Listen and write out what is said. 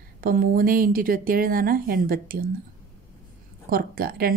അപ്പോൾ 3 × 27 എന്ന് പറഞ്ഞാൽ 81. കുറക്കുക. 2.